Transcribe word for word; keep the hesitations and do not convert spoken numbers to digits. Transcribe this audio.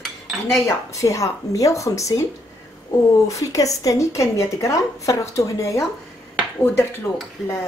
هنايا فيها مية وخمسين، وفي الكاس الثاني كان مية غرام، فرغته هنايا ودرت له.